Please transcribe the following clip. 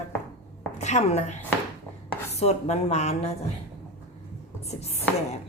ค่ำนะ สดหวานๆนะจ๊ะ แซ่บๆ